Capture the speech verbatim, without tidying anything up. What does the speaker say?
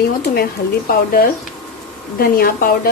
हो तो मैं हल्दी पाउडर, धनिया पाउडर।